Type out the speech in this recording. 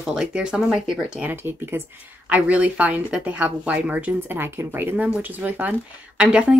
Like, they're some of my favorite to annotate because I really find that they have wide margins and I can write in them, which is really fun. I'm definitely